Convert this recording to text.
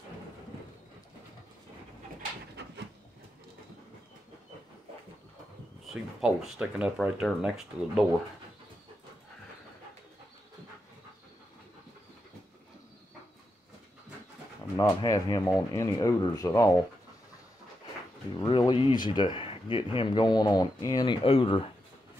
See the pole sticking up right there next to the door. I've not had him on any odors at all. It's really easy to get him going on any odor.